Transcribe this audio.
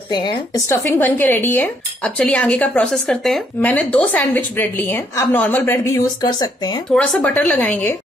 हैं। स्टफिंग बन के रेडी है। अब चलिए आगे का प्रोसेस करते हैं। मैंने 2 सैंडविच ब्रेड लिए हैं, आप नॉर्मल ब्रेड भी यूज कर सकते हैं। थोड़ा सा बटर लगाएंगे।